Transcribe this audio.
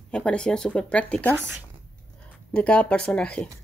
Me parecieron súper prácticas de cada personaje.